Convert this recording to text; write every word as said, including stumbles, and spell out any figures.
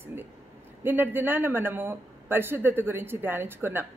నిన్నటి దినాన మనము పరిశుద్ధత గురించి ధ్యానించుకున్నాం.